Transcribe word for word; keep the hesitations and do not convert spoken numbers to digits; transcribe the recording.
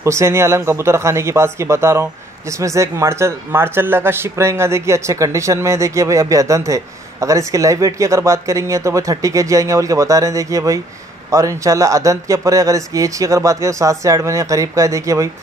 हुसैनी आलम कबूतर खाने के पास की बता रहा हूँ, जिसमें से एक मार्चल मार्चल्ला का शिप रहेगा। देखिए अच्छे कंडीशन में है। देखिए भाई अभी अदंत है। अगर इसके लाइव वेट की अगर बात करेंगे तो भाई थर्टी के जी आएंगे बोल के बता रहे हैं। देखिए भाई और इंशाल्लाह अदंत के ऊपर है। अगर इसकी एज की अगर बात करें तो सात से आठ महीने करीब का है। देखिए भाई।